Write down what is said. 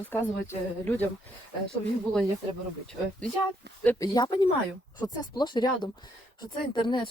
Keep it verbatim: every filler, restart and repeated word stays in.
Розказувати е, людям, е, щоб їм було як треба робити. Е, Я, е, я розумію, що це сплошь и рядом, що це інтернет.